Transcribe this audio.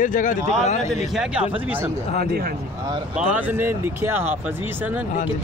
جگہ دتی۔ بعض نے تے لکھیا کہ حافظ وی سن۔ ہاں جی۔ ہاں جی۔ بعض نے لکھیا حافظ وی سن، لیکن۔